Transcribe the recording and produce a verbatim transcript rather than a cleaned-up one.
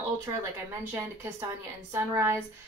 Ultra, like I mentioned, Castagna and Sunrise.